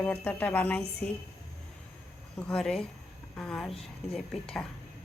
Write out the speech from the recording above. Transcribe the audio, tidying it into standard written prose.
ভর্তাটা বানাইছি ঘরে, আর যে পিঠা।